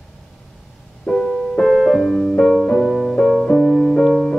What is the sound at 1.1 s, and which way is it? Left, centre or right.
Music, centre.